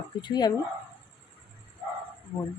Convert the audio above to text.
কিছুই আমি বলব।